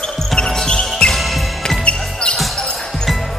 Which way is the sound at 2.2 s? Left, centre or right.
Left.